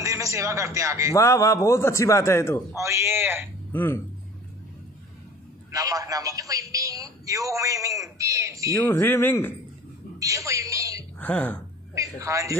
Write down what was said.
मंदिर में सेवा करते हैं आगे। वाह वाह, बहुत अच्छी बात है ये तो। और ये नमा नमा you Ming. You Ming. हाँ। हाँ जी।